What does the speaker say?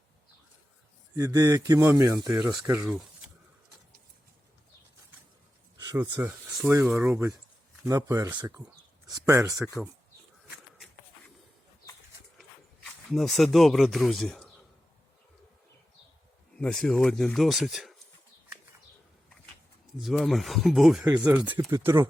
І деякі моменти розкажу. Що це слива робить на персику. З персиком. На все добре, друзі. На сьогодні досить. З вами був, як завжди, Петро.